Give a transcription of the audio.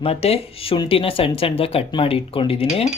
ಮತ್ತು ಶುಂಠಿನ ಸಣ್ಣ ಸಣ್ಣದಾಗಿ ಕಟ್ ಮಾಡಿ ಇಟ್ಕೊಂಡಿದ್ದೀನಿ.